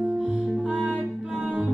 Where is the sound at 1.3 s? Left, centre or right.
Right.